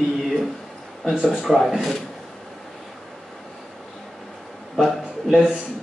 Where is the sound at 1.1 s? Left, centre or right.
Right.